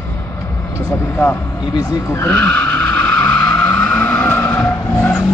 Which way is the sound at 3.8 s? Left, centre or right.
Left.